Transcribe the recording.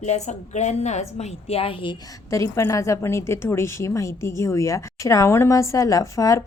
आपल्या सगळ्यांनाच माहिती आहे, तरी पण आज आपण इथे थोडीशी माहिती घेऊया. श्रावण मासाला फार.